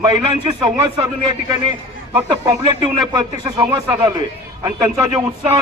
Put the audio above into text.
महिलांशी संवाद साधून या ठिकाणी फक्त पॉम्पलेट देऊन नाही, प्रत्यक्ष संवाद साधालोय आणि त्यांचा जो उत्साह.